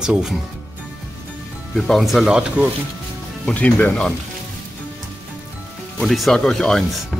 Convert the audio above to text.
Zofen. Wir bauen Salatgurken und Himbeeren an. Und ich sage euch eins.